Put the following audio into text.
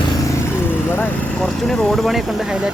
ഇവിടെ കുറച്ചുകൂടി റോഡ് പണിയൊക്കെ ഉണ്ട്. ഹൈലൈറ്റ്.